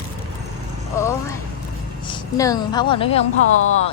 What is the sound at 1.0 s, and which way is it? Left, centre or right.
Clip-clop, centre.